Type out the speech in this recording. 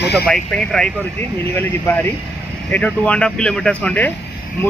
ମୁଁ ତ ବାଇକ୍ ପାଇଁ ଟ୍ରାଏ କରୁଛି, ମିଳିଗଲେ ଯିବା ହାରି। ଏଠୁ 2.5 କିଲୋମିଟର୍ସ ଖଣ୍ଡେ। ମୁଁ।